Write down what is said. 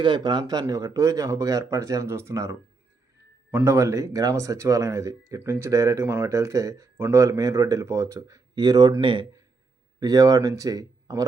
ఈ ప్రాంతాన్ని ఒక టూరిజం హబ్గా ఏర్పాటు చేయాలని చూస్తున్నారు. ఉండవల్లి గ్రామ సచివాలయం ఇది. ఇటు నుంచి డైరెక్ట్గా మనం అటు వెళ్తే ఉండవల్లి మెయిన్ రోడ్డు వెళ్ళిపోవచ్చు. ఈ రోడ్ని విజయవాడ నుంచి.